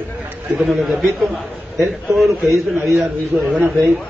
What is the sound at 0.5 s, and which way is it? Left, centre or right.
A man's voice, centre.